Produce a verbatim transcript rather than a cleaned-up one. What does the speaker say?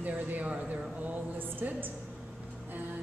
There they are, they're all listed. And